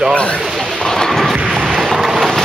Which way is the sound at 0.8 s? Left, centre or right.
Centre.